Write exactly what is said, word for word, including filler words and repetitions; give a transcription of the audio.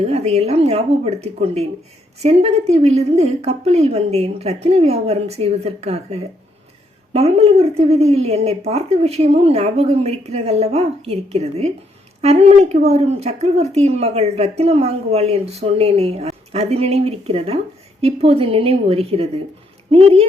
அதையெல்லாம் ஞாபகப்படுத்திக் கொண்டேன். செண்பகத்தீவிலிருந்து கப்பலில் வந்தேன், ரத்தின வியாபாரம் செய்வதற்காக. மாமல்லபுரத்து வீதியில் என்னை பார்த்த விஷயமும் ஞாபகம் இருக்கிறதல்லவா? இருக்கிறது. அரண்மனைக்கு வரும் சக்கரவர்த்தியின் மகள் ரத்தினம் வாங்குவாள் என்று சொன்னேனே, அது நினைவிருக்கிறதா? இப்போது நினைவு வருகிறது. நீர் ஏன்